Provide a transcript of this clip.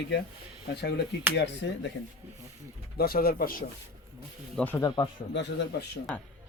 সেগুলো কি কি আসছে দেখেন। 10,500। 10,500। 10,500। হ্যাঁ।